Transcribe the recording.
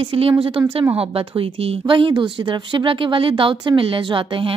इसीलिए मुझे तुमसे मोहब्बत हुई थी। वहीं दूसरी तरफ शिब्रा के वालिद दाऊद से मिलने जाते हैं।